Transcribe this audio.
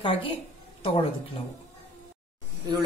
ಆಗಿ ತಗೊಳ್ಳೋದಕ್ಕೆ ನಾವು.